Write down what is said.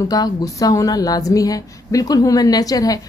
उनका गुस्सा होना लाजमी है, बिल्कुल ह्यूमन नेचर है।